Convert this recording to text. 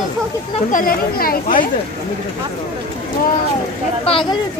देखो कितना colouring light है। वाह, मैं पागल।